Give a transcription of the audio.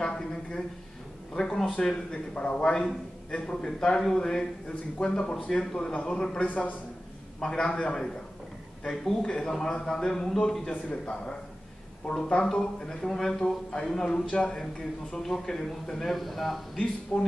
Tienen que reconocer de que Paraguay es propietario del 50% de las dos represas más grandes de América. Itaipú, que es la más grande del mundo, y Yacyretá, ¿verdad? Por lo tanto, en este momento hay una lucha en que nosotros queremos tener una disponibilidad.